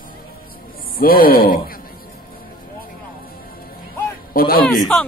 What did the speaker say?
So. Und auf geht's.